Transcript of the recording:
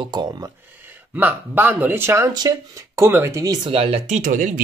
.com. Ma bando alle ciance, come avete visto dal titolo del